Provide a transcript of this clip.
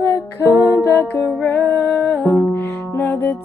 I come back around. Now the